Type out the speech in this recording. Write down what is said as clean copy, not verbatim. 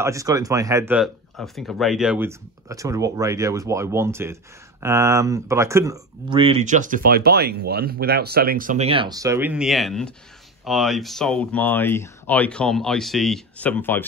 I just got it into my head that I think a radio with a 200 watt radio was what I wanted. But I couldn't really justify buying one without selling something else. So in the end, I've sold my ICOM IC756.